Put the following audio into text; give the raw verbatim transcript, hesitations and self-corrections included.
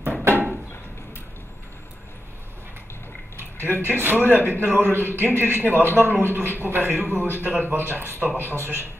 Тэгэхээр тэр сууриа бид нар өөрөөр хэлбэл гэмт хэрэгтнийг олноор нь үйлдвэрлэхгүй байх эрүүгийн хуультайгаар болж авах ёстой болохоос биш.